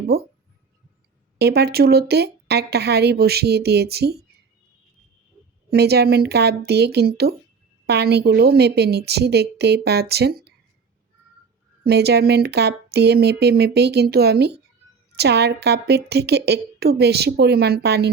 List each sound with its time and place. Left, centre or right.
0.1 s speech: right
1.4 s speech: right
5.7 s speech: right
11.8 s speech: right